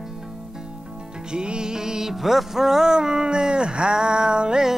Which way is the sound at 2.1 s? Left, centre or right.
Centre.